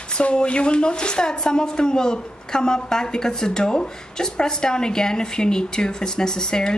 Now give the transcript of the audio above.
So you will notice that some of them will come up back because the dough. Just press down again if you need to, if it's necessary.